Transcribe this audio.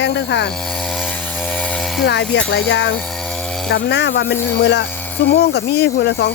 งเด้อค่ะ หลายเวียกหลายอย่าง ดำนาว่ามันมื้อละชั่วโมงก็มี มื้อละ 2